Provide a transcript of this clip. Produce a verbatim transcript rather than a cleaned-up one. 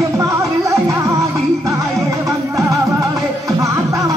அம்மா விளையாடி தாயே வந்தவளே ஆத்தா.